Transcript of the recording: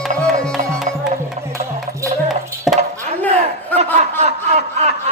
அண்ணன்.